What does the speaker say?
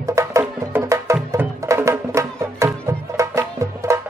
(no speech)